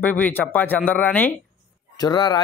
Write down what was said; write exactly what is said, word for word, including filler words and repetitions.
Chappa Chandrarani, Churra.